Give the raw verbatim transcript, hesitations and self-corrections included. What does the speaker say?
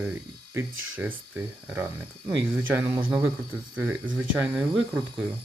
Під шестигранник. Ну, їх, звичайно, можна викрутити звичайною викруткою.